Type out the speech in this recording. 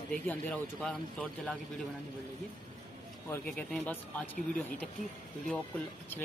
देखिए अंधेरा हो चुका है, हम टॉर्च जला के वीडियो बनानी पड़ रही है। और क्या कहते हैं, बस आज की वीडियो यहीं तक की। वीडियो आपको अच्छी।